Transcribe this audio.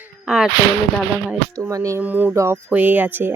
আর তোমাদের দাদা ভাইয়ের তো মানে মুড অফ হয়েই আছে।